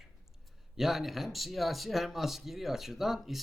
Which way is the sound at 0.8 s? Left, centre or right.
Centre.